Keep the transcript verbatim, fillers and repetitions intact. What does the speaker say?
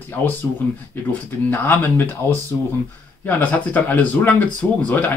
Aussuchen, ihr durftet den Namen mit aussuchen. Ja, und das hat sich dann alles so lange gezogen, sollte